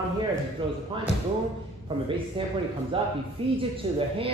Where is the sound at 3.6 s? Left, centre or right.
Centre.